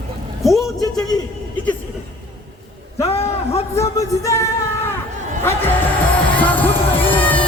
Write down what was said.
구호 대책이 있겠습니다. 자, 박수 한번 주세요! 자, 전부 다.